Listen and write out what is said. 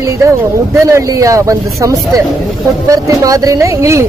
ಮುದ್ದೇನಹಳ್ಳಿಯ ಒಂದು ಸಂಸ್ಥೆ ಪುಟ್ಟಪರ್ತಿ ಮಾದರಿನೇ ಇಲ್ಲಿ.